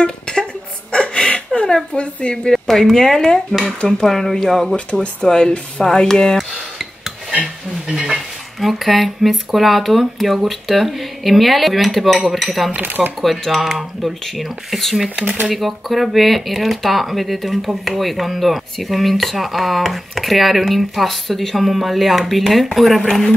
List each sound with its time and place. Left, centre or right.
0.0 s a sound: centre
2.0 s a woman's voice: left
2.3 s dishes: centre
5.2 s dishes: centre
7.4 s a sound: centre
8.5 s speech: centre
12.8 s speech: right
13.2 s speech: centre
15.1 s speech: right
15.5 s speech: centre
23.0 s dishes: centre